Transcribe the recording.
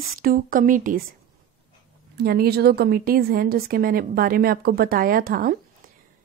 To committees, यानी ये जो दो कमिटीज हैं जिसके मैंने बारे में आपको बताया था।